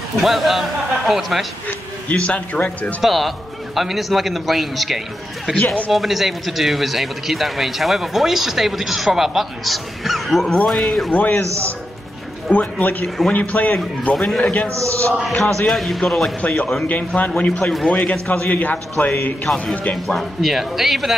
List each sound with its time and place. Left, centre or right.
0.2 s a man's voice: centre
1.7 s a man's voice: left
3.0 s a man's voice: centre
11.1 s a man's voice: left
11.4 s a man's voice: right
12.4 s a man's voice: left
14.7 s a man's voice: right
15.7 s a man's voice: centre
16.3 s a man's voice: left
20.2 s a man's voice: centre